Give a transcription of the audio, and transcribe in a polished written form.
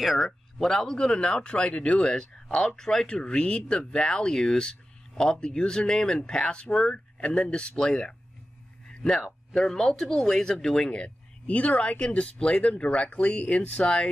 Here, what I was going to now try to do is I'll try to read the values of the username and password and then display them. Now, there are multiple ways of doing it. Either I can display them directly inside